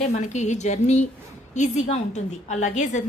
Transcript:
మనకి జర్నీ ఈజీగా ఉంటుంది. ఆ లగేజ్.